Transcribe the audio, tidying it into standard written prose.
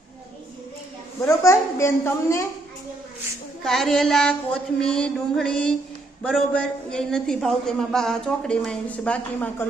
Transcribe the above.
બરોબર બેન, તમને કારેલા, કોથમીર, ડુંગળી, બરોબર, એ નથી ભાવતું, એમાં ચોકડીમાં છે, બાકીમાં.